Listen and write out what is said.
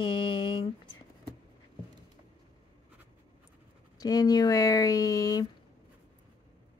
Inked. January.